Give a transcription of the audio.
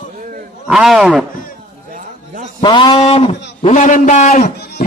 Out. Point 11 by.